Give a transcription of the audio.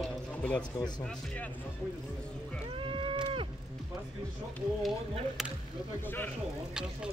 Блядского солнца. Пас перешел. О, ну, в итоге он дошел. Он дошел.